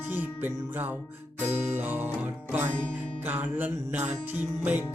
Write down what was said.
ที่เป็นเราตลอดไป กาลนานที่ไม่